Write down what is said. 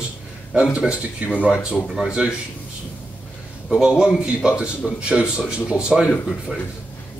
and domestic human rights organizations. But while one key participant shows such little sign of good faith,